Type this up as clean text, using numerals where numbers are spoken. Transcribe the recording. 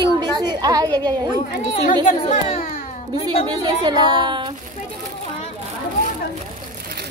Busy. Ay, ay, ay, ay. Busy, busy sila. Busy, busy sila. Pwede kumuha.